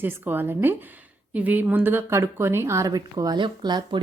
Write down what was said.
చేసుకోవాలండి. ఇవి ముందుగా కడుక్కొని ఆరబెట్టుకోవాలి. ఒక క్లాత్ పొడి.